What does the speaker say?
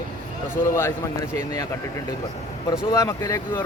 റസൂലുള്ളാഹി അങ്ങനെ ചെയ്യുന്നത് ഞാൻ കണ്ടിട്ടുണ്ട് എന്ന് പറഞ്ഞു. അപ്പോൾ റസൂലുള്ളാഹി മക്കയിലേക്ക്.